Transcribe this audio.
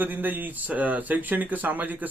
ಈ ಶೈಕ್ಷಣಿಕ ಸಾಮಾಜಿಕ.